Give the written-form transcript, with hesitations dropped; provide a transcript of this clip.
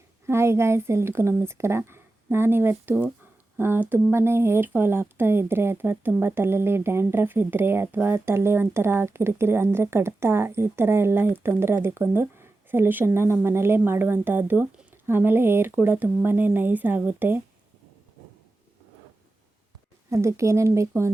Hi guys, ಎಲ್ರಿಗೂ ನಮಸ್ಕಾರ. ನಾನಿವತ್ತು ತುಂಬಾ ಹೇರ್ ಫಾಲ್ ಆಗ್ತಾ ಇದ್ದರೆ ಅಥವಾ ತುಂಬ ತಲೆಯಲ್ಲಿ ಡ್ಯಾಂಡ್ರಫ್ ಇದ್ದರೆ ಅಥವಾ ತಲೆ ಒಂಥರ ಕಿರಿಕಿರಿ ಅಂದರೆ ಕಡ್ತ ಈ ಥರ ಎಲ್ಲ ಇತ್ತು ಅಂದರೆ ಅದಕ್ಕೊಂದು ಸೊಲ್ಯೂಷನ್ನ ನಮ್ಮ ಮನೇಲೇ ಮಾಡುವಂಥದ್ದು. ಆಮೇಲೆ ಹೇರ್ ಕೂಡ ತುಂಬಾ ನೈಸ್ ಆಗುತ್ತೆ. ಅದಕ್ಕೆ ಏನೇನು ಬೇಕು.